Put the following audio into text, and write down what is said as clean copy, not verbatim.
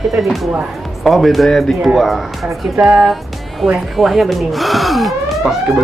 Kita di kuah. Oh, bedanya di kuah. Kalau kita kuahnya bening. Pas.